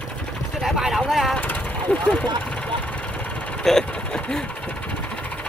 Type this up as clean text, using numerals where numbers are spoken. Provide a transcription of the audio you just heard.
Chứ để bài đậu đấy à.